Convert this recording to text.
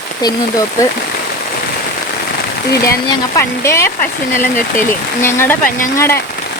തെങ്ങും തോപ്പ്. ഇവിടെയാണ് ഞങ്ങൾ പണ്ടേ പശുവിനെല്ലാം കെട്ടല്. ഞങ്ങളുടെ.